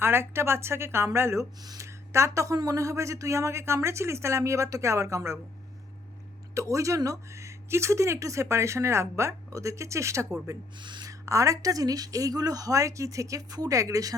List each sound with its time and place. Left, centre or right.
0.0 s speech: right
1.6 s speech: right
1.9 s speech: right
6.5 s speech: right
10.8 s speech: right
11.0 s speech: right